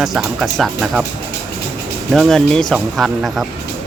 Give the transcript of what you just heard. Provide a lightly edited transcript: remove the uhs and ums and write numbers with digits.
สามกษัตริย์นะครับ เนื้อเงินนี้2,000นะครับ